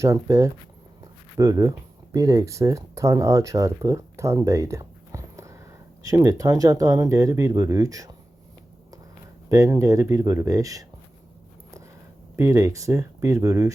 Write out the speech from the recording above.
Tanjant B bölü 1 eksi tan A çarpı tan B idi. Şimdi tanjant A'nın değeri 1 bölü 3. B'nin değeri 1 bölü 5. 1 eksi 1 bölü 3.